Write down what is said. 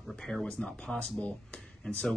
Repair was not possible. And so